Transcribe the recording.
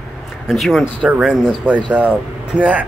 And she wants to start renting this place out.